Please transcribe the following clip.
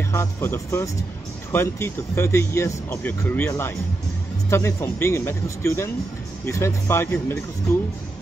Heart for the first 20 to 30 years of your career life. Starting from being a medical student, you spent 5 years in medical school.